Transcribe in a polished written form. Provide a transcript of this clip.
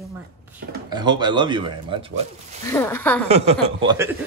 Much. I hope I love you very much. What? What?